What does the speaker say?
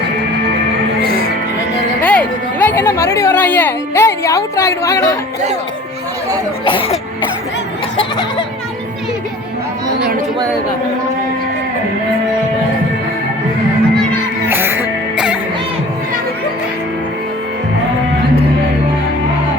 ஏய், இவங்க என்ன மறுபடியும் வர்றாங்க? ஏய், நீ அவுட் ஆகிட்டு வாங்கடா. சும்மா இருக்கா.